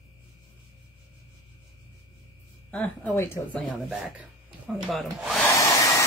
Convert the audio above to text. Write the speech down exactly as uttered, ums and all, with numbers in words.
Uh, I'll wait till it's laying on the back, on the bottom.